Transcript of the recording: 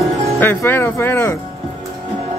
哎，飞了飞了。